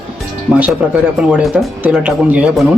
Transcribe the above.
मग अशा प्रकारे आपण वडे आता तेलात टाकून घेऊया बनवून.